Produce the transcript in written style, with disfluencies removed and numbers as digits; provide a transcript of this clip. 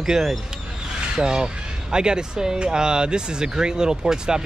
Good. So I got to say, this is a great little port stop.